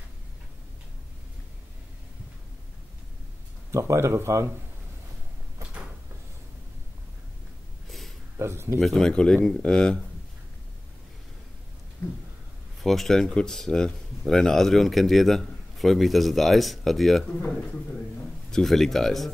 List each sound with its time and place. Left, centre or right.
3.7 s speech: right
8.4 s speech: right
8.7 s speech: centre
12.8 s speech: centre
18.5 s speech: centre